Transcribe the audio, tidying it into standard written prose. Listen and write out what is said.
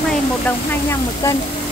Này 1 đồng 25 một cân.